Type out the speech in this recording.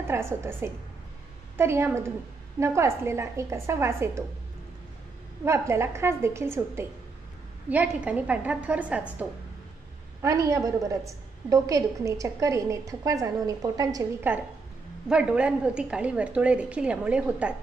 त्रास होत असेल तर यामधून नको असलेला एक असा वास येतो व आपल्याला खाज देखील सुटते. या ठिकाणी पांढरा थर साचतो आणि याबरोबरच डोके दुखणे, चक्कर येणे, थकवा जाणवणे, पोटांचे विकार व डोळ्यांभोवती काळी वर्तुळे देखील यामुळे होतात.